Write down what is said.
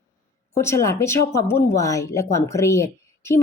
คนฉลาดไม่ชอบความวุ่นวายและความเครียดที่